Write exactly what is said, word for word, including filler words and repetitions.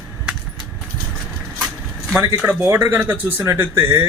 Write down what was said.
మనకి ఇక్కడ బార్డర్ కనుక చూసినట్టయితే.